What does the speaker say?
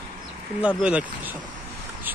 Bunlar böyle arkadaşlar.